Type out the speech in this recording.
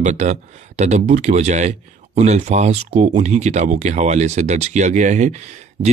अलबत्ता तदब्बुर के बजाय उन अल्फाज को उन्हीं किताबों के हवाले से दर्ज किया गया है।